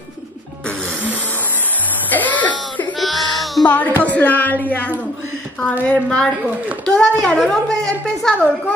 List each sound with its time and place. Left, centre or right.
2.0 s music: left
3.0 s a sound: centre
3.6 s speech: left
5.9 s a woman's voice: centre